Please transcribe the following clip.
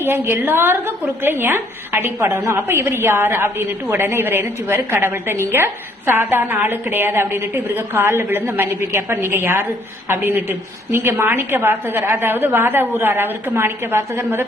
ஏன் எல்லாருக்கும் குறுக்குல ஏன் அடிபடணும்? அப்ப இவர் யாரு அப்படின்னுட்டு உடனே இவர் என்ன செய்வாரு, கடவுள்கிட்ட நீங்க சாதாரண ஆளு கிடையாது அப்படின்னுட்டு இவருக்கு காலில் விழுந்து மன்னிப்பு கேட்பார். நீங்க யாரு அப்படின்னுட்டு. நீங்க மாணிக்க வாசகர், அதாவது வாதவூரார், அவருக்கு மாணிக்க வாசகர் முத.